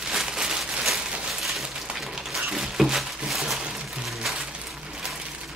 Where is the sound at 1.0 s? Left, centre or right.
Centre.